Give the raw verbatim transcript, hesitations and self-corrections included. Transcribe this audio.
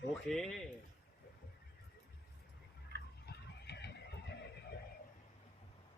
โอเค